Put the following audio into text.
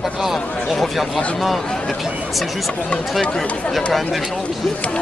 Pas grave, on reviendra demain. Et puis c'est juste pour montrer qu'il y a quand même des gens qui